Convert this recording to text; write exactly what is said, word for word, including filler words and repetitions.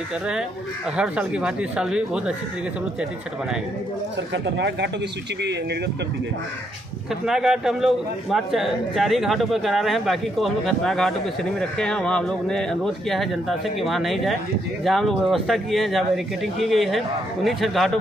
कर रहे हैं और हर साल की भांति इस साल भी बहुत अच्छी तरीके से हम लोग चैती छठ मनाएंगे। सर, खतरनाक घाटों की सूची भी निर्गत कर दी गई है। खतरनाक घाट हम लोग मात्र चार ही घाटों पर करा रहे हैं, बाकी को हम लोग खतरनाक घाटों की श्रेणी में रखे हैं। वहाँ हम लोग ने अनुरोध किया है जनता से कि वहाँ नहीं जाए। जहाँ हम लोग व्यवस्था की है, जहाँ बैरिकेडिंग की गई है, उन्हीं छठ घाटों।